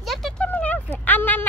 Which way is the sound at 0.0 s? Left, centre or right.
Centre.